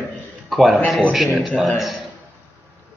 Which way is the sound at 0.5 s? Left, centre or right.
Centre.